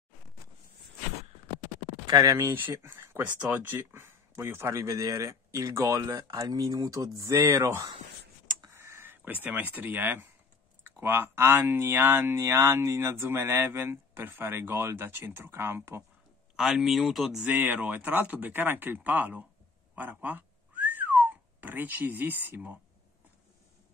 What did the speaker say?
Cari amici, quest'oggi voglio farvi vedere il gol al minuto 0. Questa è maestria, eh? Qua anni, anni, anni in Inazuma Eleven per fare gol da centrocampo al minuto 0. E tra l'altro beccare anche il palo. Guarda qua. Precisissimo.